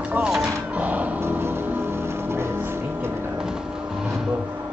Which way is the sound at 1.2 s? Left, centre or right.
Right.